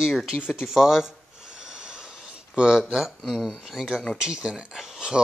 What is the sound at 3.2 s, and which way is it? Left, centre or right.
Speech, centre.